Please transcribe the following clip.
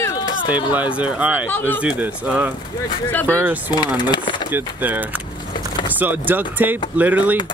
Stabilizer. All right, let's do this. First one, let's get there. So duct tape, literally.